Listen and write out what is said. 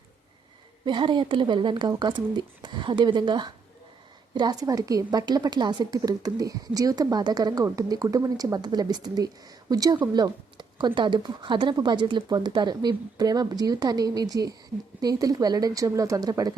విహారయాత్రలు వెళ్ళడానికి అవకాశం ఉంది. అదేవిధంగా రాశి వారికి బట్టల పట్ల ఆసక్తి పెరుగుతుంది. జీవితం బాధాకరంగా ఉంటుంది. కుటుంబం నుంచి మద్దతు లభిస్తుంది. ఉద్యోగంలో కొంత అదనపు బాధ్యతలు పొందుతారు. మీ ప్రేమ జీవితాన్ని మీ స్నేహితులకు వెల్లడించడంలో తొందరపడకండి.